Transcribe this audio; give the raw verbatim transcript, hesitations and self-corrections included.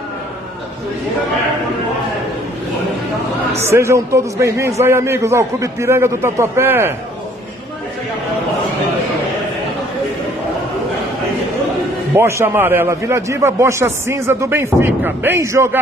Sejam todos bem-vindos aí, amigos, ao Clube Ipiranga do Tatuapé. Bocha amarela, Vila Diva, bocha cinza do Benfica. Bem jogado.